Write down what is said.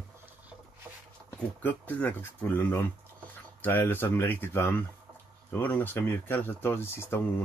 Koka upp den här kastrullen då. Eller så att den blir riktigt varm. Då var de ganska mjuka, så jag tar det sista omgången.